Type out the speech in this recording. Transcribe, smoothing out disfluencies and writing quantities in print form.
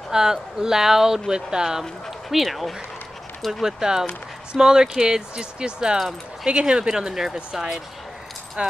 Loud with, you know, with smaller kids, just making him a bit on the nervous side.